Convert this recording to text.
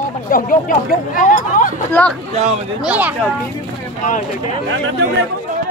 Lật. Tập trung đi.